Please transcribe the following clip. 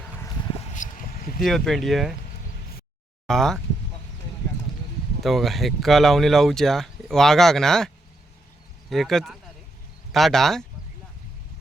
किती होत पेंडी आहे हा? तो बघा, एका लावणी लावूच्या वाघाक ना एकच ताट हा.